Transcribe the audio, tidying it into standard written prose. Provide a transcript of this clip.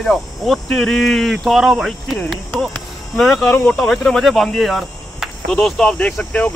जाओ। ओ तेरी तारा भाई तेरी तो मैं कह रहा हूँ मोटा भाई तेरे मजे बांध दिए यार। तो दोस्तों आप देख सकते हो।